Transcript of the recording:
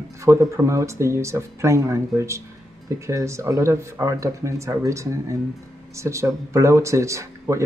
Further promote the use of plain language, because a lot of our documents are written in such a bloated or